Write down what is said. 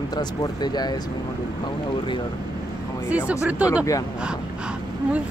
Un transporte ya es muy maluco, un aburridor, como diríamos Sí, sobre un todo. colombiano. Muy.